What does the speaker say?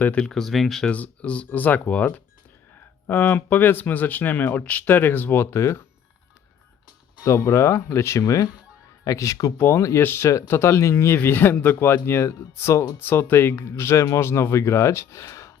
Tutaj tylko zwiększę zakład. Powiedzmy, zaczniemy od 4 zł. Dobra, lecimy. Jakiś kupon. Jeszcze totalnie nie wiem dokładnie, co tej grze można wygrać.